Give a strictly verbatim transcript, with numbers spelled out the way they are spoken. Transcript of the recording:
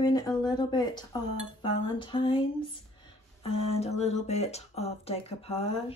In a little bit of Valentine's and a little bit of decoupage.